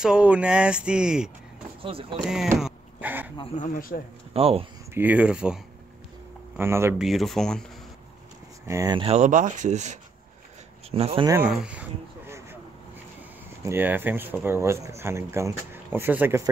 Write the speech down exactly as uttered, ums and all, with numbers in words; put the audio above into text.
So nasty. Close it, close it. Damn. No, not much there. Oh, beautiful. Another beautiful one. And hella boxes. There's nothing in them. Yeah, Famous Footwear was kind of gunk. What if it's like a